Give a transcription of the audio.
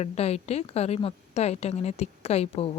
സ്പ്രെഡായിട്ട് കറി മൊത്തമായിട്ട് അങ്ങനെ തിക്കായി പോകും.